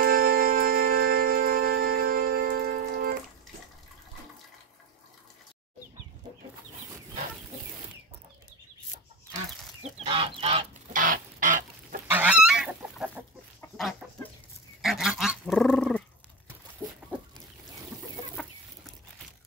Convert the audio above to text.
(no speech)